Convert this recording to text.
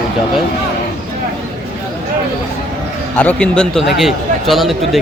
যাবে। আরো কিনবেন তো নাকি? চলেন একটু দেখি।